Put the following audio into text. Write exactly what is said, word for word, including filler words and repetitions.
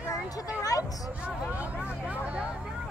Turn to the right.